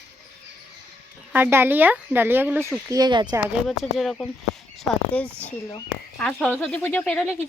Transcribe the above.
আর ডালিয়াগুলো শুকিয়ে গেছে, আগের বছর যেরকম সতেজ ছিল। আর সরস্বতী পুজো পেরোলে।